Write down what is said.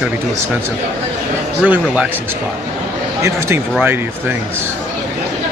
Going to be too expensive. Really relaxing spot. Interesting variety of things.